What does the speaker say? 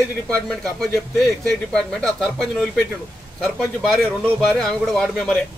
డిపార్ట్మెంట్కి అప్పచెప్తే excise department ఆ సర్పంచ్ని వదిలిపెట్టిండు. సర్పంచ్ భార్య, రెండవ భార్య, ఆమె కూడా వార్డు మెంబరే.